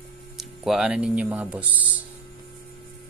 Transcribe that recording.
Kuhaan na ninyo mga boss.